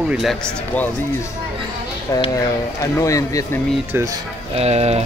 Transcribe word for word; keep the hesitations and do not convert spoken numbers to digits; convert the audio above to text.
Relaxed while these uh, annoying Vietnamese uh,